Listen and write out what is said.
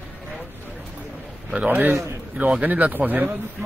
Il aura gagné de la troisième.